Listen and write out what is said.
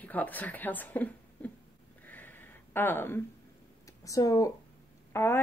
You caught the sarcasm. So I